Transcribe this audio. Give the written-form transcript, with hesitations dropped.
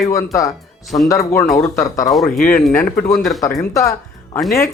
ಸಂದರ್ಭಗಳನ್ನ ಅವರು ತರ್ತಾರೆ, ಅವರು ನೆನಪಿಟ್ಕೊಂಡಿರ್ತಾರೆ. ಇಂಥ ಅನೇಕ.